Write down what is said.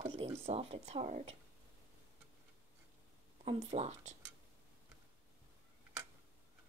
Cuddly and soft, it's hard. I'm flat.